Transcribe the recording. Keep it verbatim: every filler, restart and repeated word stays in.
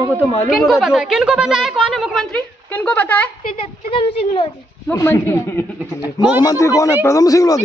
को तो मालूम किनको पता है? किनको पता है कौन है मुख्यमंत्री? किनको पता है? प्रीतम सिंह लोधी। मुख्यमंत्री है। मुख्यमंत्री कौन है? प्रद्युम्न सिंह लोधी।